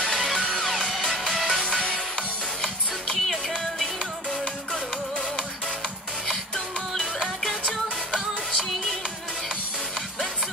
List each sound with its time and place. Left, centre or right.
1.3 s music: centre
1.6 s music: left
3.2 s music: centre
6.2 s music: centre